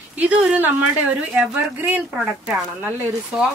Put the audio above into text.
ഇതൊരു നമ്മളുടെ ഒരു എവർഗ്രീൻ പ്രൊഡക്റ്റ് ആണ്. നല്ലൊരു സോഫ്റ്റ്.